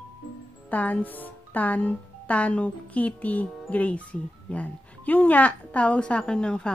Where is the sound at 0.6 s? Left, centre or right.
Centre.